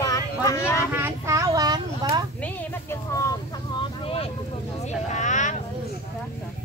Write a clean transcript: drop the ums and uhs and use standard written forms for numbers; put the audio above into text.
บ่มีอาหารเช้าวังบ่ นี่มันจึงหอม ผักหอมนี่ สีกลาง